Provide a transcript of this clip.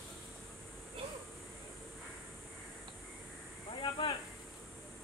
भाई यहाँ पर।